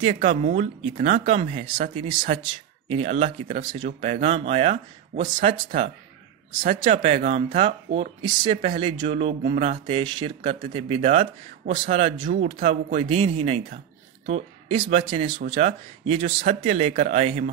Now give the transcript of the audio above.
का मोल इतना कम है। सत्य यानी सच, यानी अल्लाह की तरफ से जो पैगाम आया वो सच था, सच्चा पैगाम था। और इससे पहले जो लोग गुमराह थे, शिरक करते थे, बिदात, वो सारा झूठ था, वो कोई दीन ही नहीं था। तो इस बच्चे ने सोचा ये जो सत्य लेकर आए हैं।